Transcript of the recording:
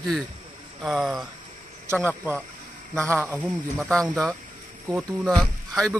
ꯆꯪꯉꯛꯄ ꯅꯍꯥ ꯑꯍꯨꯝꯒꯤ ꯃꯇꯥꯡꯗ ꯀꯣꯇꯨꯅ ꯍꯥꯏꯕ꯫